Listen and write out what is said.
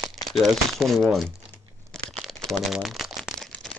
Yeah, this is 21. 21.